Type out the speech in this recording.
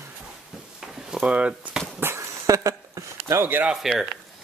What? No, get off here.